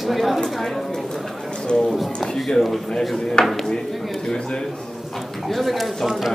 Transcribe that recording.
So if you get a magazine every week on Tuesdays, sometimes.